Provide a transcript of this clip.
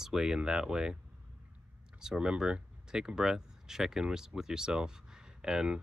Way and that way. So remember, take a breath, check in with yourself, and